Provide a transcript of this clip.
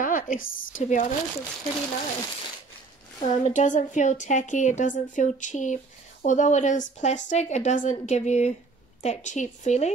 Nice, to be honest, it's pretty nice. It doesn't feel tacky, it doesn't feel cheap. Although it is plastic, it doesn't give you that cheap feeling.